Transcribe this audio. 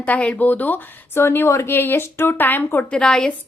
ಅಂತ ಹೇಳ್ಬೋದು. ಸೊ ನೀವು ಅವ್ರಿಗೆ ಎಷ್ಟು ಟೈಮ್ ಕೊಡ್ತೀರಾ, ಎಷ್ಟು.